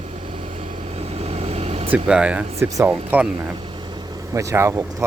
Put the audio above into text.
10อะไรนะ12 ท่อนนะครับ เมื่อเช้า6ท่อน